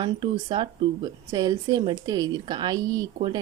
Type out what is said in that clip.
1 2 are 2. So LCM எடுத்து எழுதியிருக்கேன். I equal.